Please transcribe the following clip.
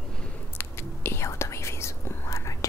E eu também fiz um ano de